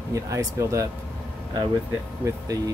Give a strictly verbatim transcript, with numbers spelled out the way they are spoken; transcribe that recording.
You get ice buildup uh, with the, with the.